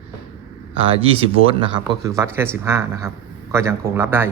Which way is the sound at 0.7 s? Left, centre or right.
Centre.